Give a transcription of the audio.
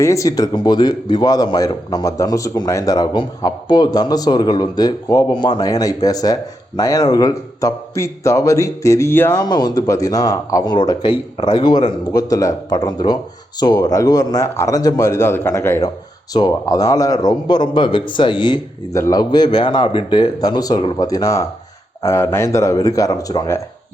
பேசிகிட்டு இருக்கும்போது விவாதம் ஆயிரும் நம்ம தனுஷுக்கும் நயன்தாராவுக்கும். அப்போது தனுஷ் அவர்கள் வந்து கோபமாக நயனை பேச, நயன் அவர்கள் தப்பி தவறி தெரியாமல் வந்து பார்த்திங்கன்னா அவங்களோட கை ரகுவரன் முகத்தில் படர்ந்துடும். ஸோ ரகுவரனை அரைஞ்ச மாதிரி தான் அது கணக்காயிடும். ஸோ அதனால் ரொம்ப ரொம்ப வெக்ஸ் ஆகி இந்த லவ்வே வேணாம் அப்படின்ட்டு தனுஷ் அவர்கள் பார்த்திங்கன்னா நயன்தாரா வெறுக்க ஆரம்பிச்சிருவாங்க.